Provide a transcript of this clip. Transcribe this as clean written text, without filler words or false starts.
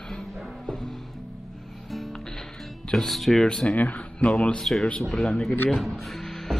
Just stairs हैं, normal stairs ऊपर जाने के लिए।